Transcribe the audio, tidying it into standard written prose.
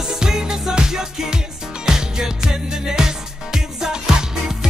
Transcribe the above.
Sweetness of your kiss and your tenderness gives a happy.